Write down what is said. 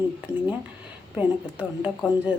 இருந்தீங்க. இப்போ எனக்கு தொண்டை கொஞ்சம்.